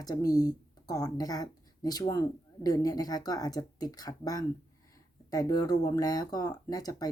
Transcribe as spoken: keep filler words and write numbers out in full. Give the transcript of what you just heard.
จะมีก่อนนะคะในช่วงเดือนนี้นะคะก็อาจจะติดขัดบ้าง แต่โดยรวมแล้วก็น่าจะไป